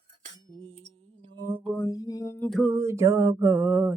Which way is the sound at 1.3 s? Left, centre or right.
Centre.